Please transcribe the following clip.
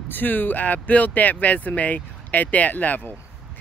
to build that resume at that level.